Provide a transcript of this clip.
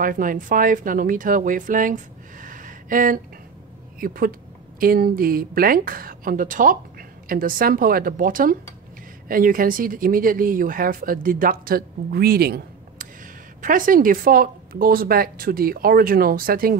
595 nanometer wavelength, and you put in the blank on the top and the sample at the bottom, and you can see that immediately you have a deducted reading. Pressing default goes back to the original setting.